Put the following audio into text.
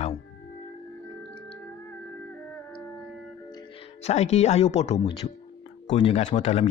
Saiki ayo padha mujuk. Kunjung asma dalem.